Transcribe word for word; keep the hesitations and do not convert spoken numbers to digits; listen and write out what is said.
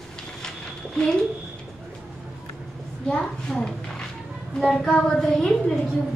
Him या हर। लड़का होगा तो हिम, लड़की होगी।